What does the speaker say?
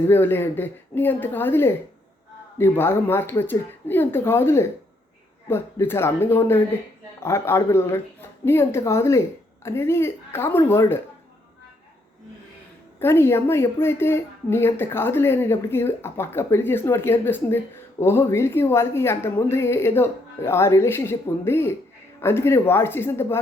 చదివేవలే అంటే నీ అంత కాదులే, నీకు బాగా మార్కులు వచ్చాయి, నీ అంత కాదులే, బా నువ్వు చాలా అందంగా ఉన్నావంటే ఆడపిల్లలు నీ అంత కాదులే అనేది కామన్ వర్డ్. కానీ ఈ అమ్మాయి ఎప్పుడైతే నీ అంత కాదులే అనేటప్పటికీ ఆ పక్క పెళ్లి చేసిన వాడికి ఏమనిపిస్తుంది, ఓహో వీరికి వాళ్ళకి అంతకుముందు ఏదో ఆ రిలేషన్షిప్ ఉంది, అందుకని వాడు చేసినంత బాగా.